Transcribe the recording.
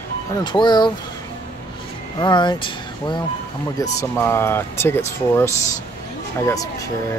112. All right. Well, I'm gonna get some tickets for us. I got some cash.